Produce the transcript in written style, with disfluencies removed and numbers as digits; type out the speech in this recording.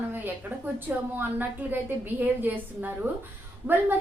మనం ఎక్కడికి వచ్చాము అన్నట్లుగా అయితే బిహేవ్ చేస్తున్నారు. వాళ్ళు. మరి.